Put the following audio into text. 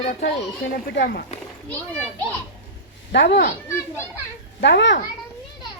వస్తుంది చిన్నపిట్టమ్మ. దావా దావా.